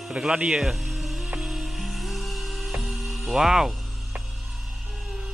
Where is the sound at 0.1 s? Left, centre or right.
Centre.